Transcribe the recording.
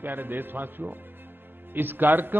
प्यारे देशवासियों, इस कार्यक्रम।